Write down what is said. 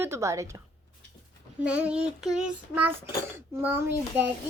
도 말해줘. Merry Christmas, Mommy, Daddy.